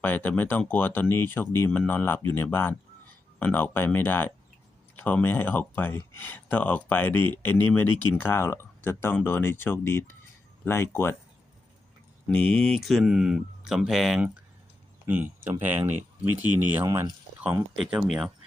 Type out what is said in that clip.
ไปแต่ไม่ต้องกลัวตอนนี้โชคดีมันนอนหลับอยู่ในบ้าน มันออกไปไม่ได้ เพราะไม่ให้ออกไป ถ้าออกไปดิไอ้นี่ไม่ได้กินข้าวหรอกจะต้องโดนไอ้โชคดี ไล่กวด หนีขึ้นกำแพง นี่กำแพงนี่ วิธีหนีของมันของไอ้เจ้าเหมียว